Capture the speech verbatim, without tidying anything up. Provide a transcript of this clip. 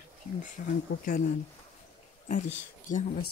Viens me faire un gros câlin. Allez, viens, on va